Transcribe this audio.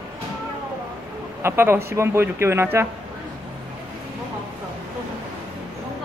아빠가 시범 보여줄게, 웨나. 자.